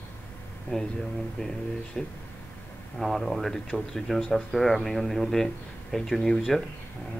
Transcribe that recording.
এই যে আমার এসে আমার অলরেডি 34 জন সাবস্ক্রাইবার, আমিও নিউলি একজন ইউজার।